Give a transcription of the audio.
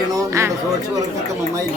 നിങ്ങളുടെ സോഷ്യൽ വർക്കൊക്കെ നന്നായി.